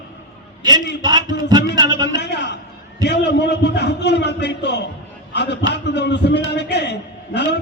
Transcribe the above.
ಏನು ಈ ಭಾರತದ ಸಂವಿಧಾನ ಬಂದಾಗ ಕೇವಲ ಮೂಲಭೂತ ಹಕ್ಕುಗಳು ಮಾತ್ರ ಇತ್ತು. ಆದ್ರೆ ಭಾರತದ ಒಂದು ಸಂವಿಧಾನಕ್ಕೆ 40.